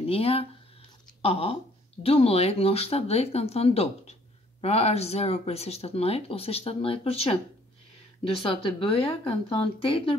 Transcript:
Një A, 12 nga 70 kanë thënë dobt. Pra është 0 prej 17 ose 17%. Ndërsa te B-ja kanë thënë 8 në.